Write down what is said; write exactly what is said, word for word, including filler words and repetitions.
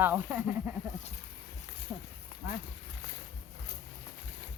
มา